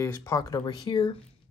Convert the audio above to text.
Pocket over here.